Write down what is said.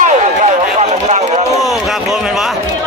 โอ้ ครับผม เห็นบ่